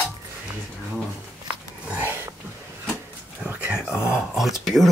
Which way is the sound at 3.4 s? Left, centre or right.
Centre.